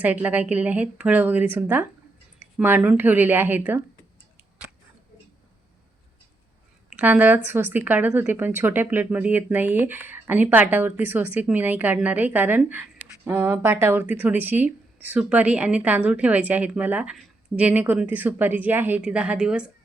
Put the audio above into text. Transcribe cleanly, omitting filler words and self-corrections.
साईडला काय केलेले आहेत, फळं वगैरे सुद्धा मांडून ठेवलेले आहेत. तांदळात स्वस्तिक काढत होते, पण छोट्या प्लेटमध्ये येत नाही आहे आणि पाटावरती स्वस्तिक मी नाही काढणार आहे, कारण पाटावरती थोडीशी सुपारी आणि तांदूळ ठेवायचे आहेत मला, जेणेकरून ती सुपारी जी आहे ती 10 दिवस.